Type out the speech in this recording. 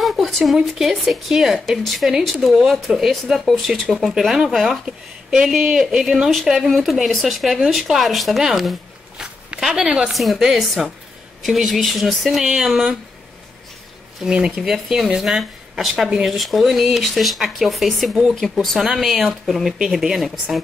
Não curti muito que esse aqui, ele diferente do outro, esse da Post-it que eu comprei lá em Nova York, ele não escreve muito bem, ele só escreve nos claros, tá vendo? Cada negocinho desse, ó, filmes vistos no cinema, Mina que via filmes, né? As cabines dos colunistas, aqui é o Facebook, impulsionamento, pra eu não me perder, né? Que eu saio.